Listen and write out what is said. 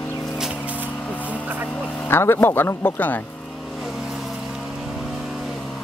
អានោះវាបុកអានោះបុកចឹងហើយ។